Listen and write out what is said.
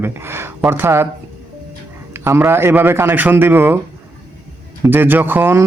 অর্থাৎ আমরা এভাবে কানেকশন দিব যে যখন